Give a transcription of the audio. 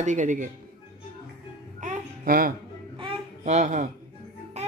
ठीक आहे, ठीक आहे. हां हां हां.